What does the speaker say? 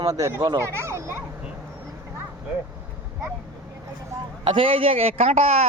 আমাদের বলো। আচ্ছা, এই যে কাঁটা।